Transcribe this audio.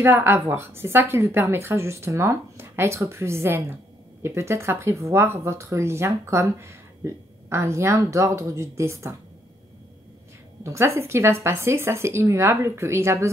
Va avoir. C'est ça qui lui permettra justement à être plus zen et peut-être après voir votre lien comme un lien d'ordre du destin. Donc ça, c'est ce qui va se passer. Ça, c'est immuable, qu'il a besoin.